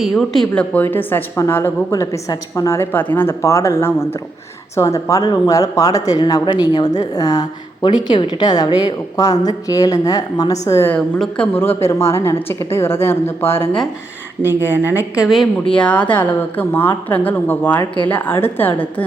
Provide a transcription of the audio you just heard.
யூடியூப்பில் போயிட்டு சர்ச் பண்ணாலும், கூகுளில் போய் சர்ச் பண்ணாலே பார்த்தீங்கன்னா அந்த பாடல்லாம் வந்துடும். ஸோ அந்த பாடல் உங்களால் பாட தெரியலனா கூட நீங்கள் வந்து ஒலிக்க விட்டுட்டு அதை அப்படியே உட்கார்ந்து கேளுங்க. மனசு முழுக்க முருகப்பெருமானை நினச்சிக்கிட்டு விரதம் இருந்து பாருங்கள். நீங்கள் நினைக்கவே முடியாத அளவுக்கு மாற்றங்கள் உங்கள் வாழ்க்கையில் அடுத்து அடுத்து.